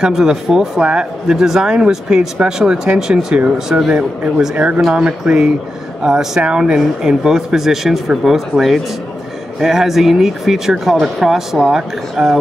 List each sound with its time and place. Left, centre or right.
0.0 s speech: centre